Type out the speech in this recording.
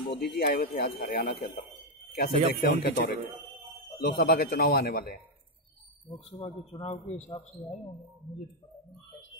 मोदी जी आए हुए थे आज हरियाणा के अंदर, कैसे देखते हैं उनके दौरे को? लोकसभा के चुनाव आने वाले हैं। लोकसभा के चुनाव के हिसाब से आए होंगे, मुझे तो पता नहीं कैसे।